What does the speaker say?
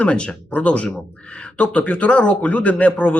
Не менше, продовжуємо. Тобто півтора року люди не провели.